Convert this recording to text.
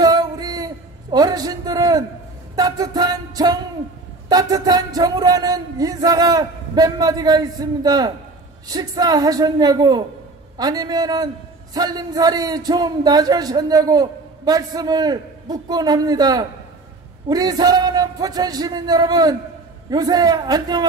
우리 어르신들은 따뜻한 정으로 하는 인사가 몇 마디가 있습니다. 식사하셨냐고, 아니면은 살림살이 좀 낮으셨냐고 말씀을 묻곤 합니다. 우리 사랑하는 포천 시민 여러분, 요새 안녕.